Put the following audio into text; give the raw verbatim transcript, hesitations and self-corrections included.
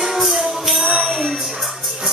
Your mind.